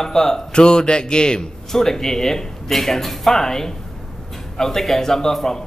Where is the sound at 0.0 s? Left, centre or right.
Centre.